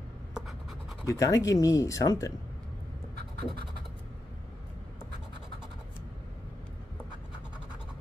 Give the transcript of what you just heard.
You gotta give me something.